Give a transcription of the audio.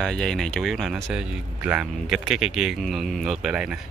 Dây này chủ yếu là nó sẽ làm gịch cái cây kia ngược lại đây nè.